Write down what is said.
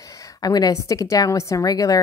I'm going to stick it down with some regular